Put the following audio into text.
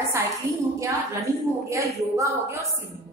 Cycling हो गया, running हो गया, योगा हो गया और स्विमिंग।